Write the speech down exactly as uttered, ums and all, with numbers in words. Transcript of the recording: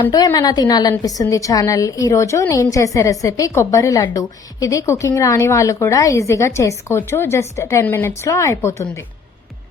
అంటూ ఏమైనా తినాలనిపిస్తుంది ఛానల్. ఈరోజు నేను చేసే రెసిపీ కొబ్బరి లడ్డు. ఇది కుకింగ్ రాని వాళ్ళు కూడా ఈజీగా చేసుకోవచ్చు. జస్ట్ టెన్ మినిట్స్లో అయిపోతుంది.